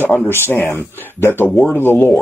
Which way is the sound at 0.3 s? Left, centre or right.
Left.